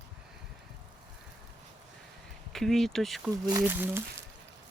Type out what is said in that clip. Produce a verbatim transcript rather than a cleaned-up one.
Квіточку видно.